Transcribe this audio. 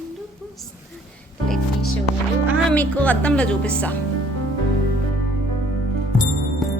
Let me show you. మీకు అద్దంలో చూపిస్తా.